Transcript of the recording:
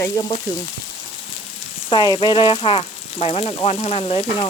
เอื้อมบ่ถึง ใส่ไปเลยค่ะ ใบมันอ่อนๆทั้งนั้นเลยพี่น้อง